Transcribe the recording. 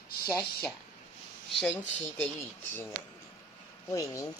莎莎神奇的预知能力，为您。